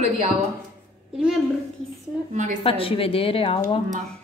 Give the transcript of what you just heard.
Quello di Awa. Il mio è bruttissimo. Ma che Facci vedere, Awa. Ma.